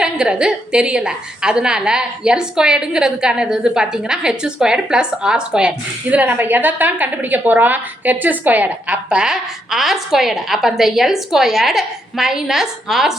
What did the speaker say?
ங்கிறது தெரியலை. அதனால எல் ஸ்கொயர்டுங்கிறதுக்கானது இது பார்த்தீங்கன்னா h squared plus r square. இதில் நம்ம எதைத்தான் கண்டுபிடிக்க போகிறோம்? H squared. அப்போ ஆர் ஸ்கொயர்டு. அப்போ அந்த L squared minus R.